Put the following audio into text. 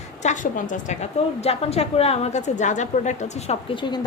450 টাকা। তো Japan sakura আমার কাছে যা যা প্রোডাক্ট আছে সব কিছুই কিন্তু।